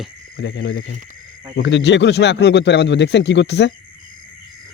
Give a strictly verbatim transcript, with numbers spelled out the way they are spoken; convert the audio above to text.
ওই দেখেন, ওই দেখেন, ও কিন্তু যে কোনো সময় আক্রমণ করতে পারে আমাদের। দেখছেন কি করতেছে?